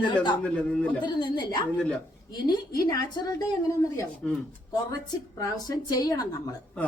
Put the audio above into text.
നിന്നില്ല, നിന്നില്ല. ഒത്തിരി നിന്നില്ല. നിന്നില്ല. ഇനി ഈ നാച്ചുറൽ ഡൈ എങ്ങനെയാണെന്നറിയാമോ? കുറച്ച് പ്രാവശ്യം ചെയ്യണം നമ്മള്.